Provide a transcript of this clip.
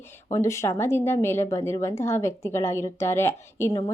ಒಂದು ಶ್ರಮದಿಂದ ಮೇಲೆ ಬಂದಿರುವಂತಹ ವ್ಯಕ್ತಿಗಳಾಗಿರುತ್ತಾರೆ. ಇನ್ನು.